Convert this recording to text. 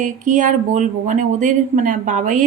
কি আর বলবো, মানে ওদের মানে বাবাইয়ের।